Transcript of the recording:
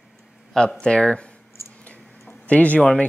up there. These you want to make